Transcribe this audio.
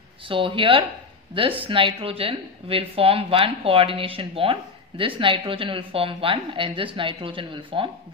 So here this nitrogen will form one coordination bond, this nitrogen will form one, and this nitrogen will form